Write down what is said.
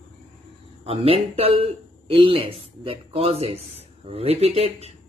A mental illness that causes repeated